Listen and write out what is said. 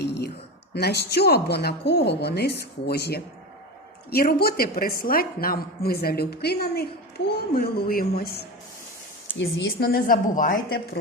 Їх, на що або на кого вони схожі. І роботи прислать нам, ми залюбки на них помилуємось. І, звісно, не забувайте про